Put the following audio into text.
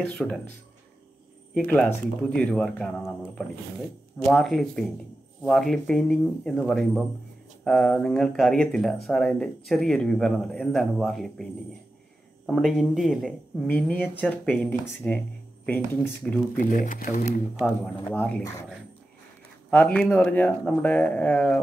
Students, ഈ ക്ലാസ്സിൽ പുതിയൊരു വർക്കാണ് നമ്മൾ പഠിക്കുന്നത്, വാർലി പെയിൻറ്റിങ്. വാർലി പെയിൻറ്റിങ് എന്ന് പറയുമ്പം നിങ്ങൾക്കറിയത്തില്ല സാർ, അതിന്റെ ചെറിയൊരു വിവരണം തരാം. എന്താണ് വാർലി പെയിൻറ്റിങ്? നമ്മുടെ ഇന്ത്യയിലെ മിനിയേച്ചർ പെയിൻറ്റിങ്സ് ഗ്രൂപ്പിലെ ഒരു വിഭാഗമാണ് വാർലി എന്ന് പറയുന്നത്. വാർലി എന്ന് പറഞ്ഞാൽ നമ്മുടെ